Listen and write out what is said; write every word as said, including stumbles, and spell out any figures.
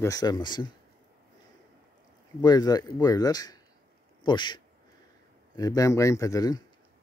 Göstermesin. Bu evde, bu evler boş. E, benim kayınpederin.